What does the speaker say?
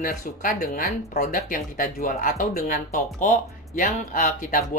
Suka dengan produk yang kita jual atau dengan toko yang kita buat.